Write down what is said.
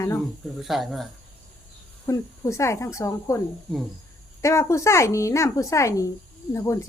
เนาะ เป็นผู้ชายมา คุณผู้ชายทั้งสองคน อืม แต่ว่าผู้ชายนี่น้ำผู้ชายนี่นบน